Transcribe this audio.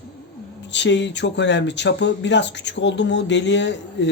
Şey çok önemli. Çapı biraz küçük oldu mu deliğe.